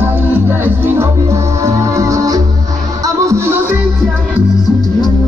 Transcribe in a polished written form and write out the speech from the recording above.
Ella es mi novia. Amo su inocencia, 17 años.